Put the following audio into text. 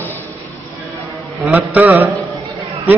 ಮತ್ತು.